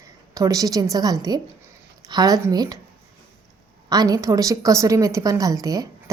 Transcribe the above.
थोडीशी चिंच घालते, हळद, मीठ आणि थोडीशी कसुरी मेथी पण घालते.